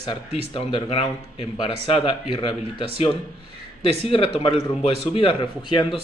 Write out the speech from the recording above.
Artista underground, embarazada y rehabilitación, decide retomar el rumbo de su vida, refugiándose.